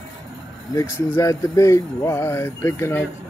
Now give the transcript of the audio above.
Nixon's at the Big Y picking up.